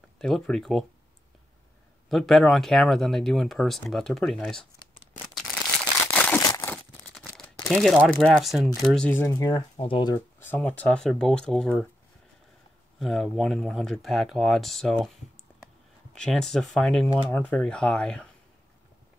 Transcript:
They look pretty cool. Look better on camera than they do in person, but they're pretty nice. Can't get autographs and jerseys in here, although they're somewhat tough. They're both over 1 in 100 pack odds, so chances of finding one aren't very high.